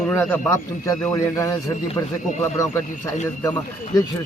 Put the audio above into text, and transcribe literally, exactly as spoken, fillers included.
कोरोनाचा बाप तुमच्या जवळ येणार नाही. सर्दी, पडसे, खोकला, ब्रॉन्कायटिस, सायनस, दमा. जय श्री.